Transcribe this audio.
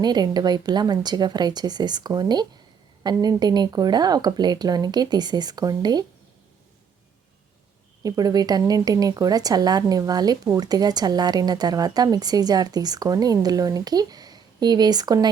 రెండు వైపులా మంచిగా ఫ్రై చేసేసుకొని అన్నింటినీ కూడా ఒక ప్లేట్లోనికి తీసేసుకోండి. ఇప్పుడు వీటన్నింటినీ కూడా చల్లారనివ్వాలి. పూర్తిగా చల్లారిన తర్వాత మిక్సీ జార్ తీసుకొని ఇందులోనికి ఈ వేసుకున్న